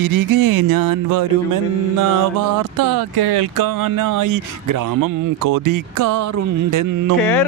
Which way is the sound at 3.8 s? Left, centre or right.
Right.